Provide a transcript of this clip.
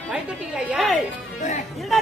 பயந்துட்டீங்களா ஐயா? ஏய், என்னடா?